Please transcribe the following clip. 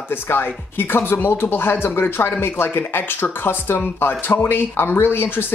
This guy. He comes with multiple heads. I'm gonna try to make like an extra custom Tony. I'm really interested.